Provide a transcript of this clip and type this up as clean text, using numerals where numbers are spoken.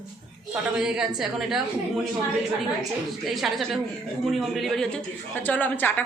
6টা বেজে গেছে এখন। এটা খুকুমণি হোম ডেলিভারি হচ্ছে, এই 6:30 খুকুমণি হোম ডেলিভারি হচ্ছে। তা চলো আমি চাটা।